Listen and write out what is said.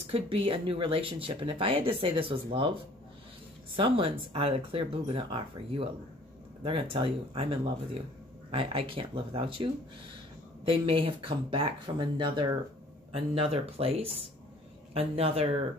Could be a new relationship. And if I had to say this was love, someone's out of the clear blue going to offer you they're going to tell you, I'm in love with you. I can't live without you. They may have come back from another place, another